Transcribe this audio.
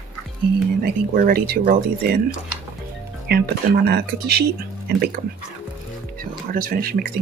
And I think we're ready to roll these in and put them on a cookie sheet and bake them. So I'll just finish mixing.